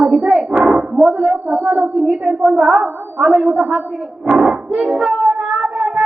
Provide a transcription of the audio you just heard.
ಹಾಗಿದ್ರೆ ಮೊದಲು ಕಸ ನೋಕಿ ನೀರ್ ತೆಗೆದುಕೊಂಡ್ ಬಾ, ಆಮೇಲೆ ಊಟ ಹಾಕ್ತೀನಿ. ಚಿಕ್ಕವನಾದ.